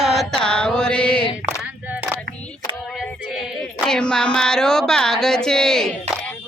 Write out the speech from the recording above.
બતાવો રે. ઝાંઝરની જોડ છે. એમાં મારો ભાગ છે.